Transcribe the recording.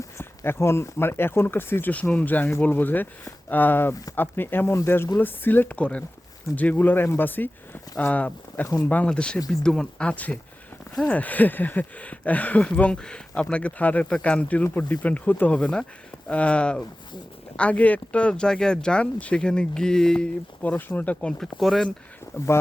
এখন মানে এখনকার সিচুয়েশন অনুযায়ী আমি বলবো যে আপনি এমন দেশগুলো সিলেক্ট করেন যেগুলোর এম্বাসি এখন বাংলাদেশে বিদ্যমান আছে, হ্যাঁ, এবং আপনাকে থার্ড একটা কান্ট্রির উপর ডিপেন্ড হতে হবে না। আগে একটা জায়গায় যান, সেখানে গিয়ে পড়াশোনাটা কমপ্লিট করেন বা।